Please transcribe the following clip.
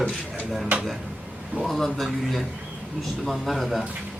Erlerine de, bu alanda yürüyen Müslümanlara da.